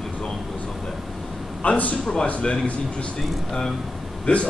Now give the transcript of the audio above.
Examples of that. Unsupervised learning is interesting. This